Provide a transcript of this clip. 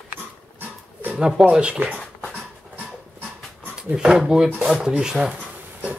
На палочке. И все будет отлично.